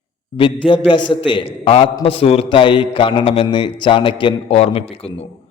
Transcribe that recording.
വിദ്യാഭ്യാസത്തെ ആത്മസുഹൃത്തായി കാണണമെന്ന് ചാണക്യൻ ഓർമ്മിപ്പിക്കുന്നു.